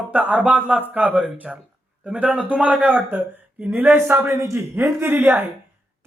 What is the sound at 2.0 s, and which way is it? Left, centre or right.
A woman's voice, right.